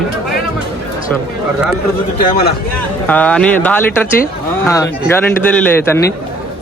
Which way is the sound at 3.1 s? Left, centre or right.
Centre.